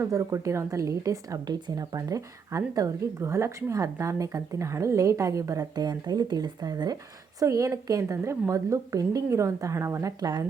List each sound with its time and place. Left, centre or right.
0.0 s speech: right
1.5 s speech: right
5.7 s speech: right
10.2 s speech: right